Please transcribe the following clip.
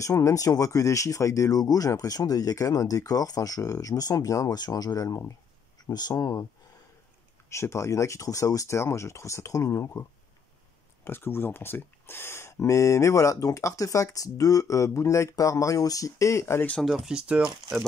Même si on voit que des chiffres avec des logos, j'ai l'impression qu'il y a quand même un décor. Enfin, je me sens bien, moi, sur un jeu à l'allemande. Je me sens... je sais pas, il y en a qui trouvent ça austère, moi je trouve ça trop mignon, quoi. Pas ce que vous en pensez. Mais voilà, donc Artefact de Boonlake par Marion Rossi et Alexander Pfister.